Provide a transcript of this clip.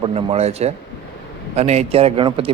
આપણને મળે છે. અને અત્યારે ગણપતિ.